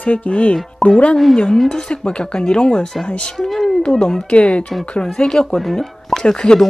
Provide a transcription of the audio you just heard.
색이 노란 연두색 막 약간 이런 거였어요. 한 10년도 넘게 좀 그런 색이었거든요. 제가 그게 너무